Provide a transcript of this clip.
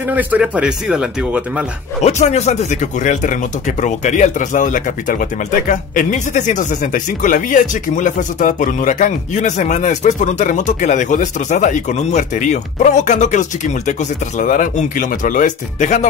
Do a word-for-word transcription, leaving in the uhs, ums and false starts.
Tiene una historia parecida a la antigua Guatemala. Ocho años antes de que ocurriera el terremoto que provocaría el traslado de la capital guatemalteca, en mil setecientos sesenta y cinco la villa de Chiquimula fue azotada por un huracán y una semana después por un terremoto que la dejó destrozada y con un muerterío, provocando que los chiquimultecos se trasladaran un kilómetro al oeste, dejando